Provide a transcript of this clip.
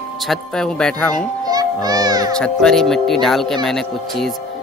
छत पर हूँ, बैठा हूँ और छत पर ही मिट्टी डाल के मैंने कुछ चीज़।